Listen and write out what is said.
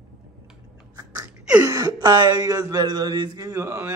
Ay, amigos, perdón, es que mi mamá me